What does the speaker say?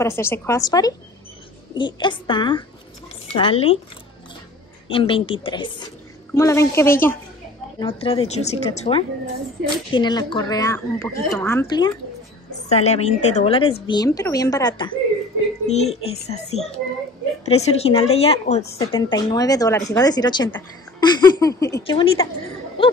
Para hacerse crossbody. Y esta sale en 23. ¿Cómo la ven? Qué bella. Otra de Juicy Couture. Tiene la correa un poquito amplia. Sale a $20. Bien, pero bien barata. Y es así. Precio original de ella, $79. Iba a decir 80. Qué bonita.